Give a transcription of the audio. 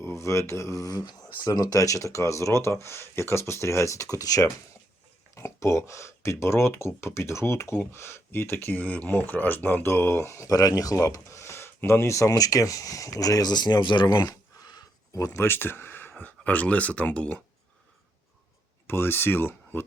Слинотеча така з рота, яка спостерігається, тако тече по підбородку, по підгрудку і такі мокро аж до передніх лап. Даної самочки вже я засняв зараз вам. От бачите, аж лиса там було. Полисіло. От.